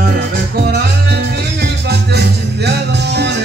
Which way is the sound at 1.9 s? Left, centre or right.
Right.